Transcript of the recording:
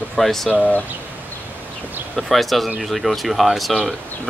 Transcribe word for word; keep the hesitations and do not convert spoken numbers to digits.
The price, uh, the price doesn't usually go too high, so.